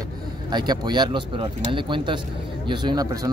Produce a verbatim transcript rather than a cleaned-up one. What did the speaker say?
Hay que apoyarlos, pero al final de cuentas yo soy una persona.